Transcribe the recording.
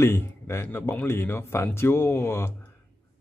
Lì đấy, nó bóng lì, nó phản chiếu.